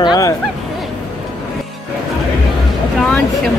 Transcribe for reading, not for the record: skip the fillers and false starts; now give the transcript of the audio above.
All right. John.